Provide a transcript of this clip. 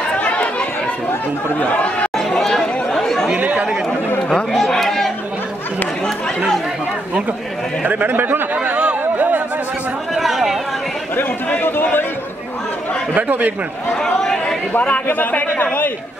ऐसे रूम पर भी आता। ये ले क्या लेगा? हाँ? अरे मैडम बैठो ना। अरे उठने तो दो भाई। बैठो अभी एक मिनट। दोबारा आगे मत बैठना।